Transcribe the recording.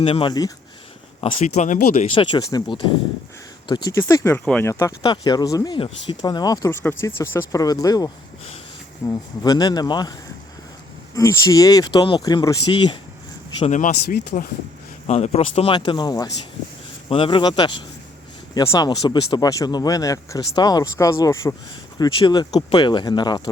Немалі, а світла не буде і ще чогось не буде. То тільки з тих міркувань, так, я розумію, світла нема в Трускавці, це все справедливо. Ну, вини нема нічиєї в тому, крім Росії, що нема світла. Але просто майте на увазі. Бо, наприклад, теж я сам особисто бачив новини, як Кристал розказував, що включили, купили генератор.